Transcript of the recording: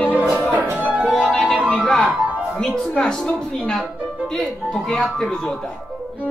エネルギーと高温のエネルギーが3つが1つになって溶け合ってる状態。